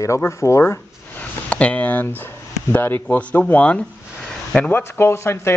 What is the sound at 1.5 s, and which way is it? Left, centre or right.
A man's voice, centre.